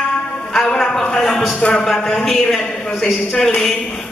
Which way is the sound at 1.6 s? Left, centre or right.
Centre.